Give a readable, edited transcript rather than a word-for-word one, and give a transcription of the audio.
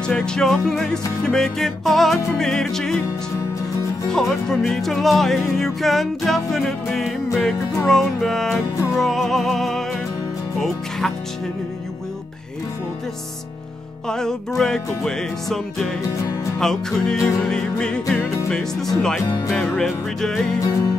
Takes your place. You make it hard for me to cheat, hard for me to lie. You can definitely make a grown man cry. Oh, Captain, you will pay for this. I'll break away someday. How could you leave me here to face this nightmare every day?